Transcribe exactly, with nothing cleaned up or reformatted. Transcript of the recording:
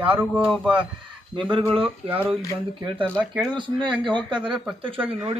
ಯಾರಿಗೂ ಒಬ್ಬ ಮೆಂಬರ್ಗಳು ಯಾರು ಇಲ್ಲಿ ಬಂದು ಕೇಳ್ತಾ ಇಲ್ಲ. ಕೇಳಿದ್ರು ಸುಮ್ಮನೆ ಹಂಗೆ ಹೋಗ್ತಾ ಇದ್ದಾರೆ. ಪ್ರತ್ಯಕ್ಷವಾಗಿ ನೋಡಿ.